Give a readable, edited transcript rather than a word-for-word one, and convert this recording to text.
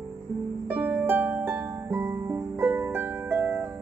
(no speech)